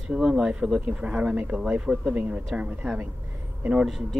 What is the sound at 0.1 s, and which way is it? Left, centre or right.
Speech, centre.